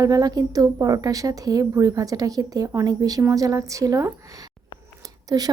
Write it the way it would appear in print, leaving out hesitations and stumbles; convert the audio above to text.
সকালবেলা কিন্তু পরোটার সাথে ভুড়ি ভাজাটা খেতে অনেক বেশি মজা লাগছিল। তো।